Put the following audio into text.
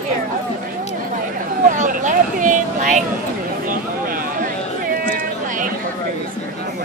Here, 411, like.